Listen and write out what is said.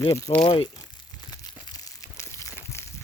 เรียบร้อย